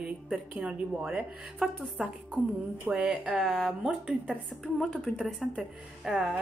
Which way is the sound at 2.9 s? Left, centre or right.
Centre.